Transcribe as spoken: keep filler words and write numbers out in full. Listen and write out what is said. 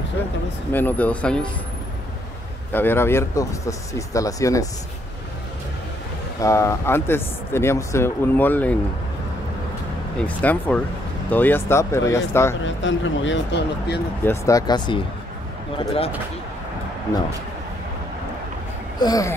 Menos de dos años de haber abierto estas instalaciones. Uh, antes teníamos un mall en, en Stanford. Todavía está, pero ya está. Pero ya están removiendo todas las tiendas. Ya está casi. No.